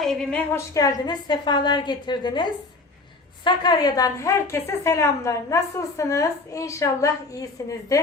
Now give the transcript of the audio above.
Evime hoş geldiniz, sefalar getirdiniz. Sakarya'dan herkese selamlar. Nasılsınız? İnşallah iyisinizdir.